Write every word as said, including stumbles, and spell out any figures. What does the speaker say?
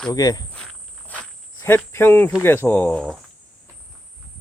요게 세평휴게소.